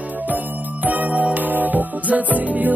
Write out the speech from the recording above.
Зацепил.